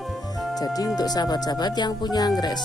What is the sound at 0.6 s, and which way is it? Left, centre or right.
Speech, centre.